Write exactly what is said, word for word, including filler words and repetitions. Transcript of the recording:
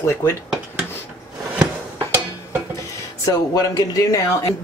Liquid. So what I'm gonna do now, and